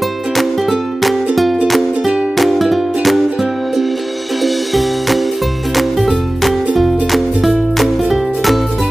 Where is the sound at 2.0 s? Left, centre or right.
Centre.